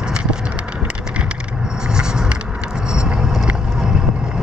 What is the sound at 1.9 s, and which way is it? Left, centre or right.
Vehicle, centre.